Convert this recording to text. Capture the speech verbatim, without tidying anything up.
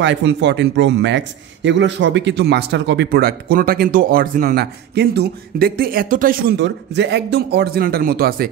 IPhone fourteen pro max, এগুলো সবই কিন্তু master copy product, কোনোটা কিন্তু অরিজিনাল না, কিন্তু দেখতে এতটাই সুন্দর যে একদম অরিজিনালটার মতো আছে।